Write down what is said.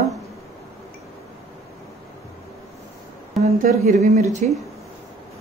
नंतर हिरवी मिरची.